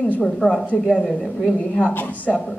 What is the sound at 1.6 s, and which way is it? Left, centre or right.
Speech, left.